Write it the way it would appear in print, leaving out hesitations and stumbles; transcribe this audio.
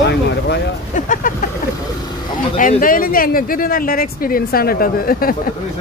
എന്തായാലും ഞങ്ങൾക്കൊരു നല്ലൊരു എക്സ്പീരിയൻസ് ആണ് കേട്ടത്.